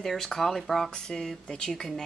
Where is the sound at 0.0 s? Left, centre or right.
Centre.